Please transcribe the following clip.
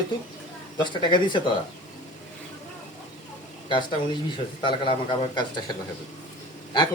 যেহেতু 10টা টাকা দিছে তোরা, কাজটা 19-20 হয়েছে, তাহলে আমাকে আবার কাজটা সেরবা হবে। এখন।